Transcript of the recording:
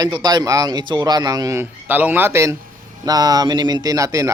Time to time ang itsura ng talong natin na minimaintain natin.